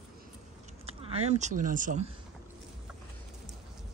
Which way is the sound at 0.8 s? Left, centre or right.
Centre.